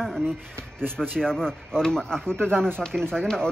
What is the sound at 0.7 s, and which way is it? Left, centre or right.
Speech, centre.